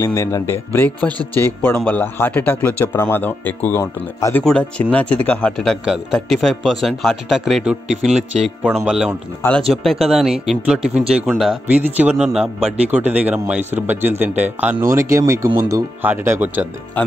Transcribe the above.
ఏంటంటే బ్రేక్ఫాస్ట్ చేయకపోవడం వల్ల హార్ట్ అటాక్ వచ్చే ప్రమాదం ఎక్కువగా ఉంటుంది. అది కూడా చిన్న చితక హార్ట్ అటాక్ కాదు, 35% heart attack rate టిఫిన్లు చేయకపోవడం వల్లే ఉంటుంది. అలా చెప్పే కదా అని ఇంట్లో టిఫిన్ చేయకుండా వీధి చివరనున్న బడ్డీ కొట్టి దగ్గర మైసూర్ బజ్జీలు తింటే ఆ నూనెకే మీకు ముందు హార్ట్ అటాక్ వచ్చేది.